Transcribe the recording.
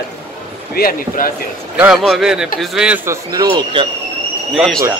Vjerni pratioc. Ja, moj vjerni, izvini što su mi ruke. Ništa.